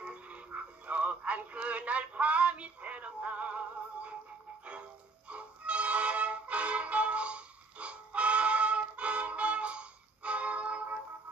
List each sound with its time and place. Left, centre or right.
0.0 s synthetic singing: right
5.3 s music: right